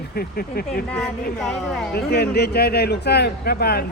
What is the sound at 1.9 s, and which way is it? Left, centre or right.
Speech, left.